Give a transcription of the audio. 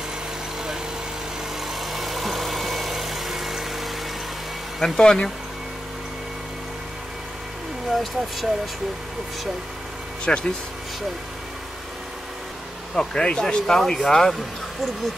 António. Não, está a fechar, acho eu. Vou fechar. Fechaste isso? Fechei. Ok, já está ligado. Por Bluetooth.